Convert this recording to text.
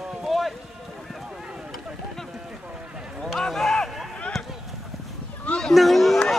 Nei!